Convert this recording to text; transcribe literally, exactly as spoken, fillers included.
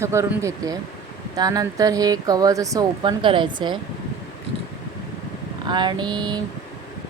करून घेते. त्यानंतर हे कवच असं ओपन करायचं आहे आणि.